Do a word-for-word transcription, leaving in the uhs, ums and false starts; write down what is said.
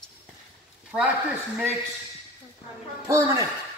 Practice makes permanent.